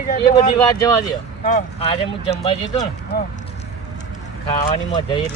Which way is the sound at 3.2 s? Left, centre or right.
Left.